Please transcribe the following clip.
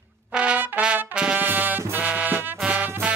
(no speech)